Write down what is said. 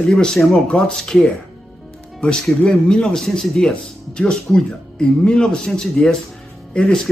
Libro se llamó God's Care. Lo escribió en 1910, Dios cuida. En 1910, él escribió.